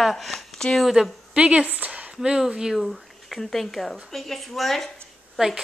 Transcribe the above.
Do the biggest move you can think of. Biggest what? Like.